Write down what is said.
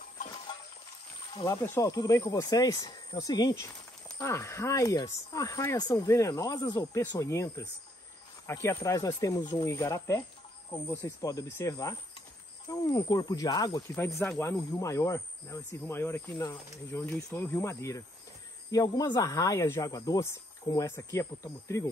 Olá pessoal, tudo bem com vocês? É o seguinte, arraias são venenosas ou peçonhentas? Aqui atrás nós temos um igarapé, como vocês podem observar. É um corpo de água que vai desaguar no rio maior, né? Esse rio maior aqui na região onde eu estou é o Rio Madeira. E algumas arraias de água doce, como essa aqui, a Potamotrygon,